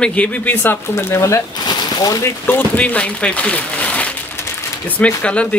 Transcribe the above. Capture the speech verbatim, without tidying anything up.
ये भी पीस आपको मिलने वाला है only two three nine five की रेंज। इसमें कलर।